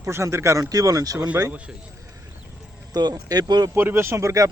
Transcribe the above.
প্রশান্তির কারণ, কি বলেন শিবন ভাই? অবশ্যই। তো এই পরিবেশ সম্পর্কে।